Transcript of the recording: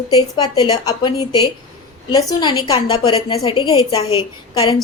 तेच पातेलं आपण इथे लसूण आणि कांदा परतण्यासाठी घ्यायचा आहे, कारण.